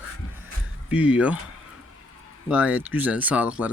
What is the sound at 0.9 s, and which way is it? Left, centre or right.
Speech, centre.